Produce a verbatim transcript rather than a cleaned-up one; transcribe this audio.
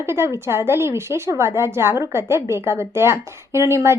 ಆರೋಗ್ಯದ ವಿಚಾರದಲ್ಲಿ ವಿಶೇಷವಾದ ಜಾಗರೂಕತೆ ಬೇಕಾಗುತ್ತೆ. ಇನ್ನು ನಿಮ್ಮ.